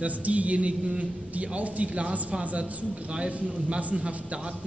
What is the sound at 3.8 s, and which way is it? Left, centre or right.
Speech, right.